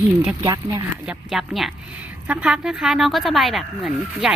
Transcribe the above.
หินยักษ์ๆเนี่ยค่ะ ยับยับเนี่ย สักพักนะคะ น้องก็จะใบแบบเหมือนใหญ่